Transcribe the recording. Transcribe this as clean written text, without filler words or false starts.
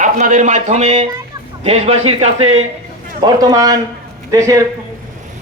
আপনাদের মাধ্যমে দেশবাসীর কাছে বর্তমান দেশের।